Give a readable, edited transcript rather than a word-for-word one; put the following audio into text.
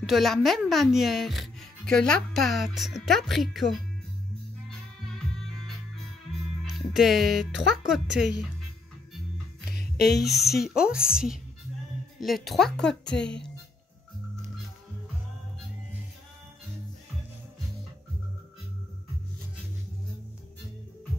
De la même manière que la pâte d'abricot des trois côtés. Et ici aussi, les trois côtés.